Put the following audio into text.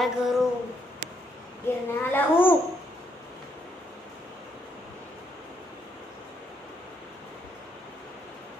घरो गिरनाला हूँ।